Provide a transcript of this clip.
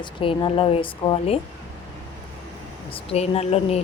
స్ట్రైనర్లో వేసుకోవాలి. స్ట్రైనర్లో నీళ్ళు.